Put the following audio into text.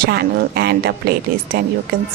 Channel and the playlist, and you can